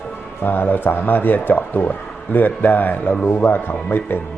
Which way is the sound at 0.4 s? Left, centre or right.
Left.